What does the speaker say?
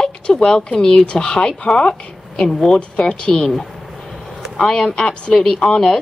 I'd like to welcome you to High Park in Ward 13. I am absolutely honored.